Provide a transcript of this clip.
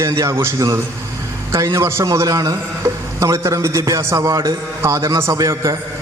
ജയന്തി ആഘോഷിക്കുന്നത്. കഴിഞ്ഞ വർഷം മുതലാണ് നമ്മൾ ഇത്തരം വിദ്യാഭ്യാസ അവാർഡ് ആദരണ സഭയൊക്കെ.